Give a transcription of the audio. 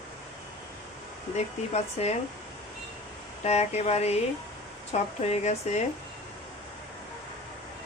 দেখতেই পাচ্ছেন এটা একেবারেই সফট হয়ে গেছে।